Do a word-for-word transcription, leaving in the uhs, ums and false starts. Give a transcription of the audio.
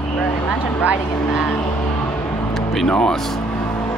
Bro, imagine riding in that. Be nice.